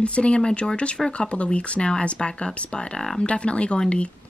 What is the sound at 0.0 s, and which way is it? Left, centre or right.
Speech, left.